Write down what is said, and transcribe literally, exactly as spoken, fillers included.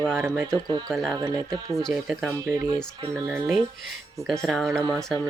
వారం అయితే ఒక్కొక్కలాగానైతే పూజ అయితే కంప్లీట్ చేసుకున్నానండి. ఇంకా శ్రావణ మాసంలో.